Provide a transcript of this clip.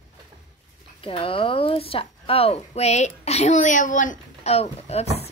Go stop. Oh, wait. I only have one. Oh, oops.